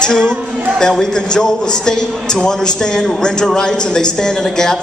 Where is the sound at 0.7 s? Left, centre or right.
Centre.